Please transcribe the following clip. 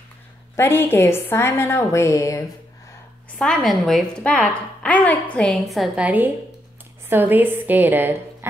Betty gave Simon a wave. Simon waved back. "I like playing," said Betty. So they skated.